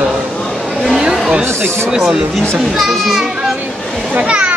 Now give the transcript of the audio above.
Le mieux. Oh, ça fait 13 euros. Ah oui.